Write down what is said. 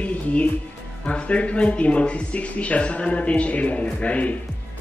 Preheat. After 20, magsi-60 siya, saka natin siya ilalagay.